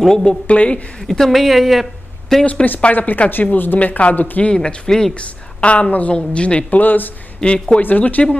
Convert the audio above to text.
Globoplay, e também aí tem os principais aplicativos do mercado aqui, Netflix, Amazon, Disney Plus e coisas do tipo.